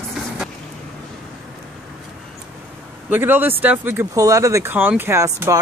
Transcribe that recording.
Look at all this stuff we could pull out of the Comcast box.